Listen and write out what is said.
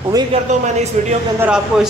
उम्मीद करता हूँ मैंने इस वीडियो के अंदर आपको इस